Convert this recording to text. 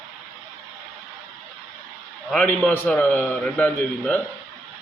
ஆனி மாதம் 2ஆம் தேதினா.